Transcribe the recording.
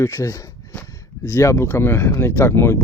З яблуками вони і так можуть.